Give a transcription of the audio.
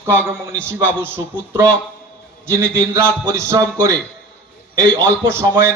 শিক্ষক এবং নিশিবাবুর সুপুত্র, যিনি দিনরাত পরিশ্রম করে এই অল্প সময়ের।